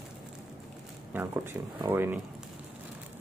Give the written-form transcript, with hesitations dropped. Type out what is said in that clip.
Nyangkut sini. Oh, ini.